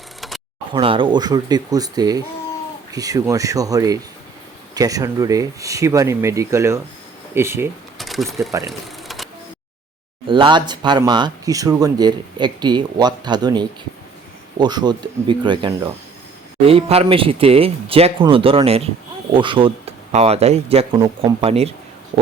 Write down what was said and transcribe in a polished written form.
আপনার ওষুধটি খুঁজতে কিশোরগঞ্জ শহরের স্টেশন রোডে শিবানী মেডিকেলেও এসে খুঁজতে পারেন। লাজ ফার্মা কিশোরগঞ্জের একটি অত্যাধুনিক ওষুধ বিক্রয় কেন্দ্র। এই ফার্মেসিতে যে কোনো ধরনের ওষুধ পাওয়া যায়, যে কোনো কোম্পানির।